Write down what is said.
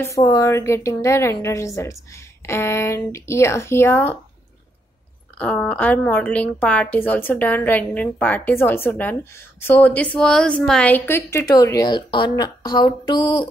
For getting the render results. And yeah, here our modeling part is also done, rendering part is also done. So this was my quick tutorial on how to